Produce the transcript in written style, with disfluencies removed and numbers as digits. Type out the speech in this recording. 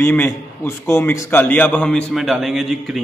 में उसको मिक्स कर लिया। अब हम इसमें डालेंगे जी क्रीम।